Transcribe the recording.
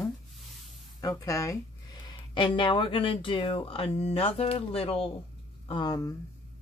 Okay. And now we're going to do another little